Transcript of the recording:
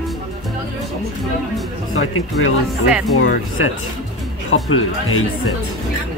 So I think we'll go for set, purple A set.